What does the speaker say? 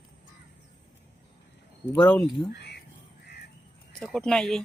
उभं राहून घे. चकोट नाही.